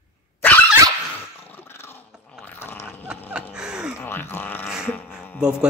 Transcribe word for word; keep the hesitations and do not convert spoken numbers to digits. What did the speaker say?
Buff.